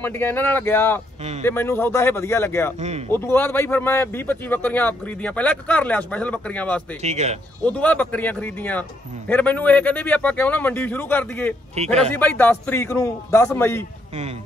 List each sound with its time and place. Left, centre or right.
0.0 s a man's voice: centre
2.8 s speech: right
3.1 s speech: centre
7.0 s speech: right
7.6 s a man's voice: centre
14.1 s speech: centre